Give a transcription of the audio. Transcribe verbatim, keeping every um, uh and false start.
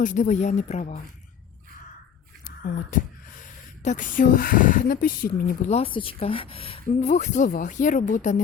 Можливо, я не права. От. Так що напишіть мені, будь ласочка, в двох словах, є робота,